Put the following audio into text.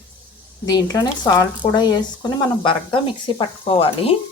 దీంట్లోనే సాల్ట్ కూడా వేసుకుని మనం బరగ్గా మిక్సీ పట్టుకోవాలి.